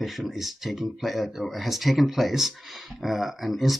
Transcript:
Is taking place, has taken place, and.